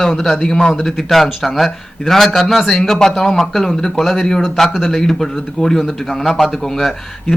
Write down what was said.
வந்துட்டு அதிகமாக வந்துட்டு திட்ட ஆரம்பிச்சிட்டாங்க. இதனால கருணாஸை எங்க பார்த்தாலும் மக்கள் வந்துட்டு கொலவெறியோட தாக்குதலில் ஈடுபடுறதுக்கு ஓடி வந்துட்டு இருக்காங்கன்னா பாத்துக்கோங்க. இது.